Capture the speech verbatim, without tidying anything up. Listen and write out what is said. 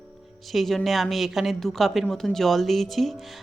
সেই জন্যে আমি এখানে দু কাপের মতন জল দিয়েছি।